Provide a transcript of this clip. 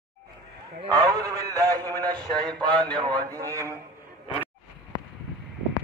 أعوذ بالله من الشيطان الرجيم.